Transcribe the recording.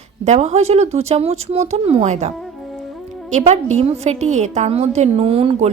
দেওয়া হয়েছিল 2 চামচ মতন ময়দা। এবার ডিম ফেটিয়ে তার মধ্যে নুন,